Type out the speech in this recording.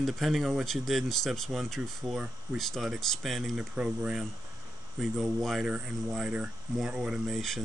Depending on what you did in steps 1 through 4, we start expanding the program. We go wider and wider, more automation.